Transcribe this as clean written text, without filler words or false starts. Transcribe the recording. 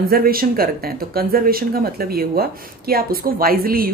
Conservation करते हैं तो कंजर्वेशन का मतलब ये हुआ कि आप उसको वाइजली।